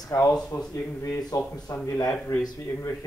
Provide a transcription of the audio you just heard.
Raus, was irgendwie Sachen sind wie Libraries, wie irgendwelche.